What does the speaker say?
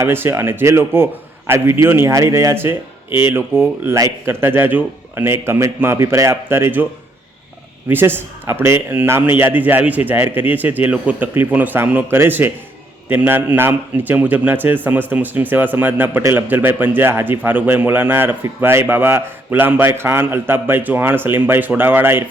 આવે છે અને જે લોકો આ વિડીયો નિહાળી રહ્યા છે એ લોકો લાઈક કરતા જાજો અને કમેન્ટમાં અભિપ્રાય આપતા રહેજો. વિશેષ આપણે નામની યાદી જે આવી છે જાહેર કરીએ છીએ. જે લોકો તકલીફોનો સામનો કરે છે તેમના નામ નીચે મુજબના છે. સમસ્ત મુસ્લિમ સેવા સમાજના પટેલ અફજલભાઈ પંજા, હાજી ફારૂકભાઈ મૌલાના, રફીકભાઈ બાબા, ગુલામભાઈ ખાન, અલ્તાફભાઈ ચૌહાણ, સલીમભાઈ સોડાવાળા.